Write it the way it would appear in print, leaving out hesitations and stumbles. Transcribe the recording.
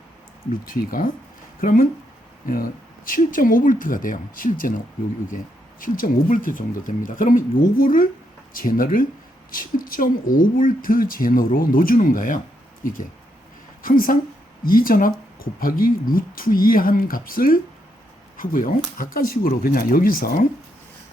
루트 2가. 그러면 7.5V가 돼요. 실제는 요게 7.5V 정도 됩니다. 그러면 요거를 제너를 7.5V 제너로 넣어주는 거예요. 이게 항상 이 전압 곱하기 루트 2 한 값을 하고요. 아까식으로 그냥 여기서.